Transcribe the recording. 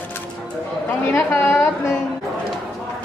ตรงนี้นะครับหนึ่ง